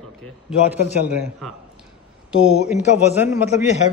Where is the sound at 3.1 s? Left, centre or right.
Centre.